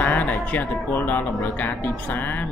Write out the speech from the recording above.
ដែលជះឥទ្ធិពលដល់តម្រូវការទីផ្សារ។